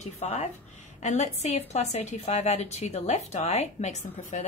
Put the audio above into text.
025, and let's see if plus 025 added to the left eye makes them prefer